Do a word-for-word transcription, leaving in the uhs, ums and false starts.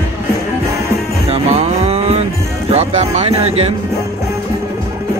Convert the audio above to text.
Come on. Drop that minor again.